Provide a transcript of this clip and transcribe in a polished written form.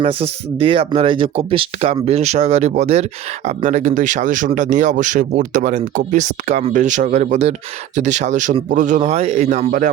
Message দিয়ে আপনারা এই যে কপিস্ট কাম বেঞ্চ সহকারী পদের আপনারা কিন্তু এই সাজেশনটা নিয়ে অবশ্যই পড়তে পারেন। কপিস্ট কাম বেঞ্চ সহকারী পদের যদি সাজেশন প্রয়োজন হয় এই নাম্বারে।